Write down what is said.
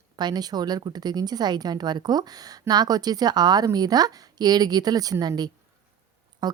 పైన షోల్డర్ కుట్టు తెగించి సైడ్ జాయింట్ వరకు నాకు వచ్చేసి 6 మీద 7 గీతలు వచ్చిందండి.